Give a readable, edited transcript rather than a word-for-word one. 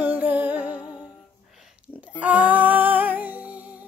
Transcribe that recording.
And I.